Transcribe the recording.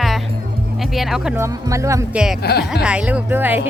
แม่เพียนเอาขนมมาร่วมแจก ถ่ายรูปด้วย